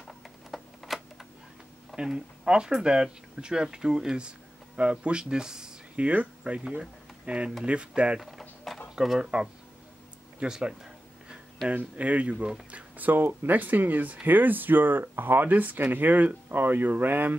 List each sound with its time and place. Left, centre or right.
0.0 s camera: centre
2.0 s speech: centre
5.9 s speech: right
8.2 s a sound: centre
8.9 s speech: centre
10.4 s a sound: centre
11.7 s speech: right
12.7 s speech: right